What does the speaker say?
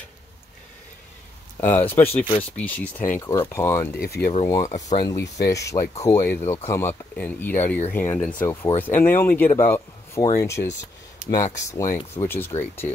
Especially for a species tank or a pond, if you ever want a friendly fish like koi that'll come up and eat out of your hand and so forth. And they only get about 4 inches max length, which is great too.